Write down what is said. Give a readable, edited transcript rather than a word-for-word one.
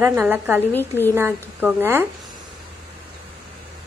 நல்லா கழுவி க்ளீனாக ஆக்கிக்கோங்க.